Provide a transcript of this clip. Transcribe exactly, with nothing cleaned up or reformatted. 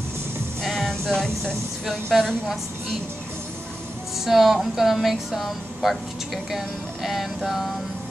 And uh, he says he's feeling better. He wants to eat. So I'm gonna make some barbecue chicken and um,